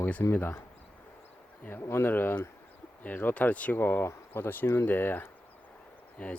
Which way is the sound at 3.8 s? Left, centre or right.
Left.